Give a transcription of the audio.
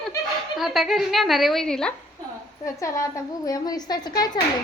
आता घरी नेणार आहे वहिनीला. तर चला, आता बघूया मनीष ताईचं काय चाललंय.